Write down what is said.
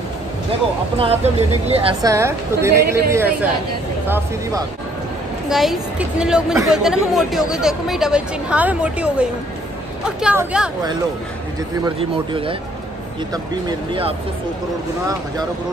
देखो अपना हाथ जब लेने के लिए ऐसा है तो देने के लिए भी ऐसा है, साफ सीधी बात। गाइस कितने लोग मुझे बोलते हैं ना मैं मोटी हो गई, देखो मेरी डबल चिन। हाँ मैं मोटी हो गई हूँ और क्या हो गया? ओ हेलो, ये जितनी मर्जी मोटी हो जाए ये तब भी मेरे लिए आपसे 100 करोड़ गुना हजारों करोड़।